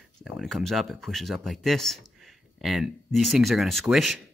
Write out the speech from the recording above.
So that when it comes up, it pushes up like this. And these things are going to squish.